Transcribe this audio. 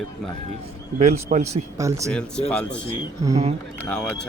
येत नाही. Bell's palsy. Bell's palsy नावाच्या.